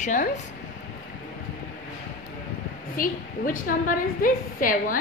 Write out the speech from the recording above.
See, which number is this? 7.